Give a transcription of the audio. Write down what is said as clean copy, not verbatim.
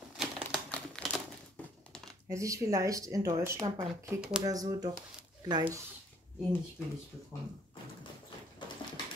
Hätte ich vielleicht in Deutschland beim Kick oder so doch gleich ähnlich billig bekommen.